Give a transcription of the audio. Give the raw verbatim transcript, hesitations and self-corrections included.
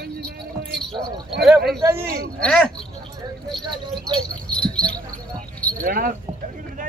अरे भक्ता जी। हैं?